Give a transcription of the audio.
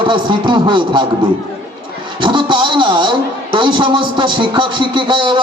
স্মৃতি হয়ে থাকবে। শুধু তাই নয়, এই সমস্ত শিক্ষক শিক্ষিকা।